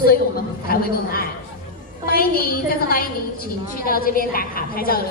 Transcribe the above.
所以我们才会更爱。欢迎您，再次欢迎您，请去到这边打卡拍照。